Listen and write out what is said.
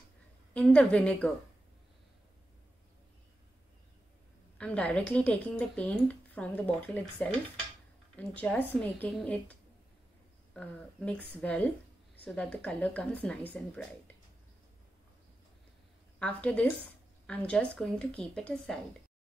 in the vinegar. I'm directly taking the paint from the bottle itself and just making it mix well so that the color comes nice and bright. After this, I'm just going to keep it aside.